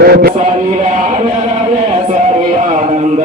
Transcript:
Rajeshwari Ananda.